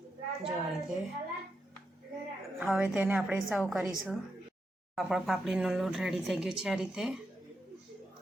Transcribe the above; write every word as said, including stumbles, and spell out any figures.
જો આ રીતે. હવે તેને આપણે સર્વ કરીશું. આપણો પાપડીનો લોટ રેડી થઈ ગયો છે આ રીતે.